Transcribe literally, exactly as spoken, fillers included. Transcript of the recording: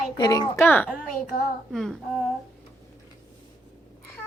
이거. 예린까? 엄마 이거. 응. 어.